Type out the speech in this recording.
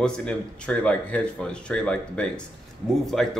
Most of them trade like hedge funds, trade like the banks, move like the